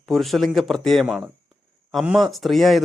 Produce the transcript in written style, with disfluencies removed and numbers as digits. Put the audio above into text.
പുരുഷലിംഗ പ്രത്യയമാണ്. അമ്മ സ്ത്രീയായത്.